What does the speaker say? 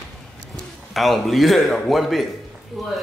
I don't believe that one bit. What?